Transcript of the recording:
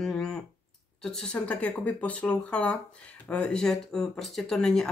To, co jsem tak jakoby poslouchala, že prostě to není.